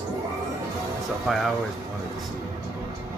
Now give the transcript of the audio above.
That's a fight I always wanted to see.